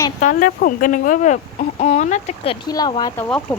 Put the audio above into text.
ตอนแรกผมก็นึกว่าแบบ อ๋อ น่าจะเกิดที่ลาวา แต่ว่าผม